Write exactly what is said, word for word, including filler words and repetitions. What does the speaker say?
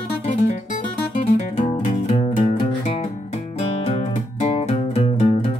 (no speech)